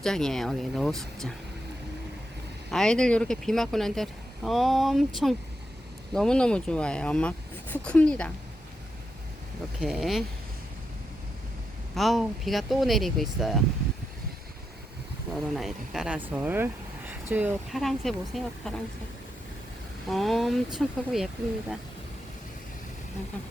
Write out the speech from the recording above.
장이에요. 여기 노숙장. 아이들 이렇게 비 맞고 난데 엄청 너무너무 좋아요. 막 푹 큽니다. 이렇게. 아우, 비가 또 내리고 있어요. 이런 아이들 까라솔. 아주 파랑새 보세요. 파랑새. 엄청 크고 예쁩니다.